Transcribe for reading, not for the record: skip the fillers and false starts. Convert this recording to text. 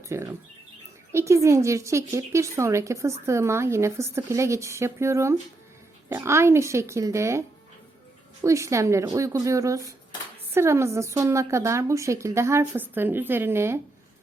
Atıyorum. 2 zincir çekip bir sonraki fıstığıma yine fıstık ile geçiş yapıyorum. Ve aynı şekilde bu işlemleri uyguluyoruz. Sıramızın sonuna kadar bu şekilde her fıstığın üzerine.